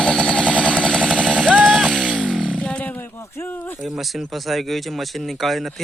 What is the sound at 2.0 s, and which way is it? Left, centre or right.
Chainsaw, right.